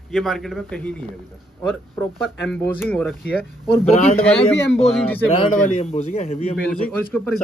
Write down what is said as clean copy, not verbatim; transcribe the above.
ये मार्केट में कहीं नहीं है अभी तक। और प्रॉपर एम्बोजिंग हो रखी है, और वो भी हैवी एम्बोजिंग जिसे ब्रांड वाली एम्बोजिंग है, हैवी एम्बोजिंग। और इसके ऊपर।